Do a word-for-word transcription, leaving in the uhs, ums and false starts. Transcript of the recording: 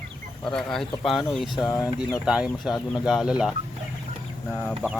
Para kahit papaano is uh, hindi na tayo masyado nag-aalala na baka.